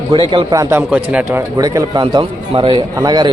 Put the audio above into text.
గుడెకల్ ప్రాంతానికి వచ్చినటువంటి గుడెకల్ ప్రాంతం. మరి అన్నగారు.